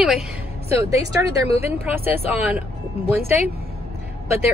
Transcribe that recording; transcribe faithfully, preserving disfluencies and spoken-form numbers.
Anyway, so they started their move-in process on Wednesday, but they're